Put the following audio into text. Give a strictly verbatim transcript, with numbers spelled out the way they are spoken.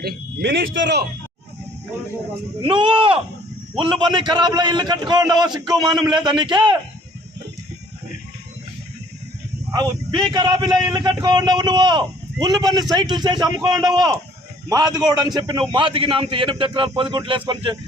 Minister నువ్వు ఉల్లు పని ఖరాబ్లో ఇల్లు కట్టుకోండవో, సిగ్గు మానం లేదా నీకే? అవు బీ ఖరాబీలో ఇల్లు కట్టుకోండవు నువ్వు, ఉల్లు పని సైట్లు చేసి అమ్ముకోండవు. మాదిగోడు అని చెప్పి నువ్వు మాదిగి నామతో ఎనిమిది ఎకరాలు పది గుంటలు వేసుకొని.